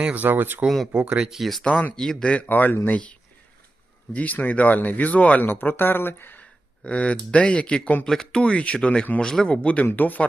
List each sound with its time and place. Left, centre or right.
0.0 s speech: right
1.1 s speech: centre
1.4 s speech: centre
2.5 s speech: left
2.8 s speech: left
5.5 s speech: left
6.4 s speech: left
8.0 s speech: centre
8.4 s speech: left
9.2 s speech: centre
9.5 s speech: left